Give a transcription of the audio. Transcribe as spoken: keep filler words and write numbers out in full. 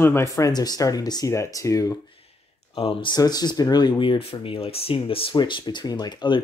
Of my friends are starting to see that too. Um, so it's just been really weird for me, like seeing the switch between like other